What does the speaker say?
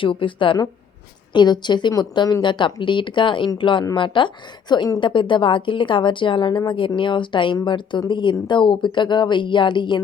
చూపిస్తాను. ఇది వచ్చేసి మొత్తం ఇంకా కంప్లీట్గా ఇంట్లో అనమాట. సో ఇంత పెద్ద వాకిల్ని కవర్ చేయాలంటే మాకు ఎన్ని అవర్స్ టైం పడుతుంది, ఎంత ఓపికగా వెయ్యాలి.